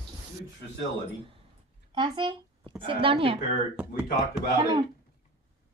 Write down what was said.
Huge facility. Cassie, sit down here. Compared, we talked about it. Come Here.